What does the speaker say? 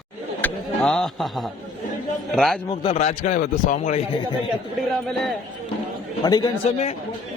ರಾಜ್ ಮುಕ್ತಲ್ಲಿ ರಾಜ್ಕಣ ಇವತ್ತು ಸ್ವಾಮಿಗಳಿಗೆ. ಮಡಿಕಂಡ್ ಸ್ವಾಮಿ.